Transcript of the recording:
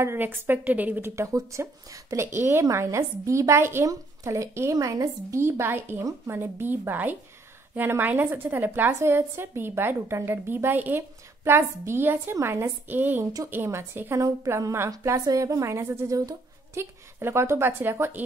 রেসপেক্টে ডেরিভেটিভটা হচ্ছে। তাহলে a minus b by m, তাহলে a minus b by m মানে বি বাই, এখানে মাইনাস আছে তাহলে প্লাস হয়ে যাচ্ছে, b by root under b by a plus b আছে, minus A into M আছে, এখানেও প্লাস হয়ে যাবে, মাইনাস আছে যেহেতু, ঠিক? তাহলে কত পাচ্ছি দেখো।